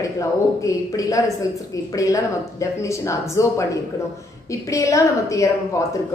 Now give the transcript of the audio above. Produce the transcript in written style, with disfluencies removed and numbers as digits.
படிக்கலாம். ஓகே, இப்படிலாம் ரிசல்ட்ஸ் இருக்கு, இப்படியெல்லாம் நம்ம டெஃபினேஷன் அப்சர்வ் பண்ணியிருக்கணும், இப்படியெல்லாம் நம்ம தியரம் பார்த்துருக்கணும்.